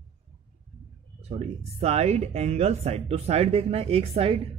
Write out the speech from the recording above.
Sorry, side angle side. तो side देखना है, एक साइड।